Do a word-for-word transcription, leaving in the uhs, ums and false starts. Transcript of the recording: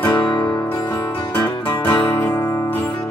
(no speech)